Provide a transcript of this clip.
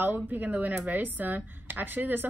I will be picking the winner very soon. Actually, there's a